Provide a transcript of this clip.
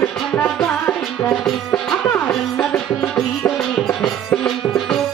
খানা বাইন্দা রে। আমার আল্লাহ রসুল দুইজনে।